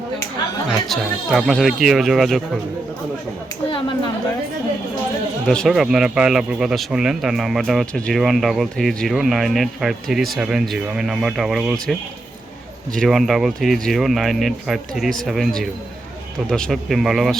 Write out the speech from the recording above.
আচ্ছা, তো আপনার সাথে কীভাবে যোগাযোগ করবে? ওই আমার নাম্বার আছে। দর্শক, আপনারা পায়েল আপুর কথা শুনলেন। তার নাম্বারটা হচ্ছে 01330985370। আমি নাম্বারটা আবারও বলছি, 01330985370। তো দর্শক, প্রেম ভালোবাসা।